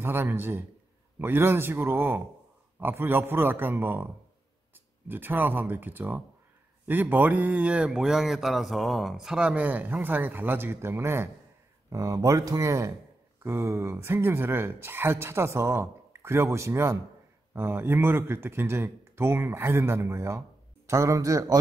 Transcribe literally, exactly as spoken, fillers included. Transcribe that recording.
사람인지 뭐 이런 식으로 앞으로 옆으로 약간 뭐 이제 튀어나온 사람도 있겠죠. 이게 머리의 모양에 따라서 사람의 형상이 달라지기 때문에 어, 머리통의 그 생김새를 잘 찾아서 그려보시면 어, 인물을 그릴 때 굉장히 도움이 많이 된다는 거예요. 자, 그럼 이제.